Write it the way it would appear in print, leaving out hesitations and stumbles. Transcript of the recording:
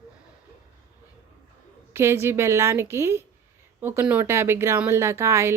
KG బెల్లానికి ఒక 150 గ్రాముల దాకా ఆయిల్.